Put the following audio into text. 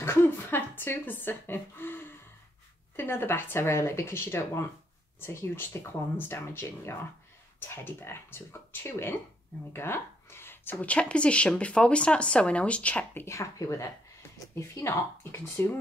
I couldn't find two the same. Thinner the better, really, because you don't want the huge thick ones damaging your teddy bear. So we've got two in. There we go. So we'll check position before we start sewing. Always check that you're happy with it. If you're not, you can soon